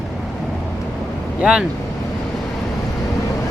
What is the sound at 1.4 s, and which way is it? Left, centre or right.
Speech, centre.